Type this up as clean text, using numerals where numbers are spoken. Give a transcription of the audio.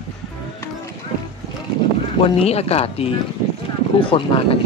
วันนี้อากาศดี ผู้คนมากัน